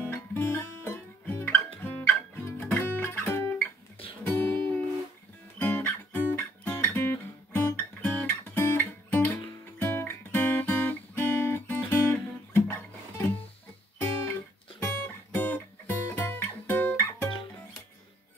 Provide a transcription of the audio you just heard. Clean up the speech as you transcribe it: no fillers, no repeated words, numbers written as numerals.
(no speech)